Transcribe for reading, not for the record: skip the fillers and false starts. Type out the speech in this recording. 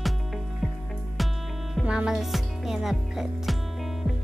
Mama's gonna put.